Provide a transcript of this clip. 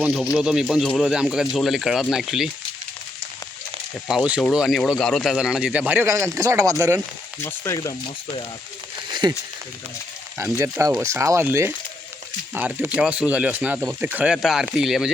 पण झोपलो होतो, मी पण झोपलो होतो. आमका काय झोप लागली कळत नाही ॲक्च्युली. ते पाऊस एवढो आणि एवढं गारो तयार झाला ना जिथे भारी. कसं वाटतं वातावरण? मस्त, एकदम मस्त यार, एकदम. आमचे आता 6 वाजले, आरती केव्हा सुरू झाली असणार. आता फक्त खय आता आरती येईल म्हणजे.